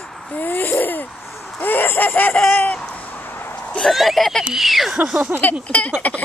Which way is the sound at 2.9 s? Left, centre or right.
Left.